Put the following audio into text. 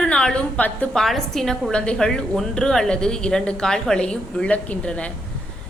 நாளும் 10 பாலஸ்தீன குழந்தைகள் ஒன்று அல்லது இரண்டு கால்களையும் இழக்கின்றன.